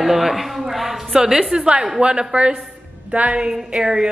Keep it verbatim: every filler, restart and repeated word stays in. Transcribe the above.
Lord. So this is like one of the first dining areas.